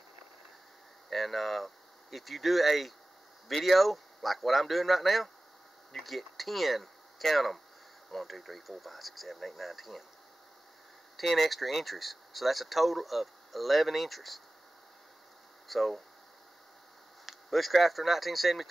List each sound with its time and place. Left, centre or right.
1.1 s speech: centre
11.2 s speech: centre
15.7 s speech: centre
17.3 s speech: centre